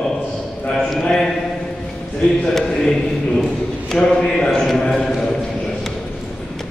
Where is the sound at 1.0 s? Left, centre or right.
Centre.